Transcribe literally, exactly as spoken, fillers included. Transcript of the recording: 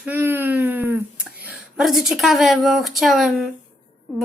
Hmm. Bardzo ciekawe, bo chciałem.